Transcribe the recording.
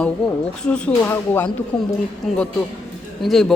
나오고 옥수수하고 완두콩 볶은 것도 굉장히.